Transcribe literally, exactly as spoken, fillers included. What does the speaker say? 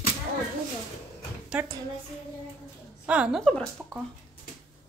O, dużo. Tak? A, no dobra, spoko.